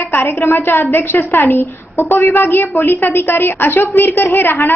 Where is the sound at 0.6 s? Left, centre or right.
Left.